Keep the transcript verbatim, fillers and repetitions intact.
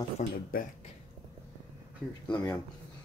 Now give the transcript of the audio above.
From the back. Here, let me.